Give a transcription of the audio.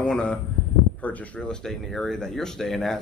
Want to purchase real estate in the area that you're staying at.